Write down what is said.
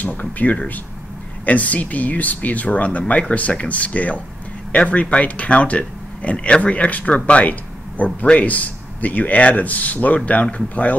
Computers, and CPU speeds were on the microsecond scale, every byte counted, and every extra byte or brace that you added slowed down compile.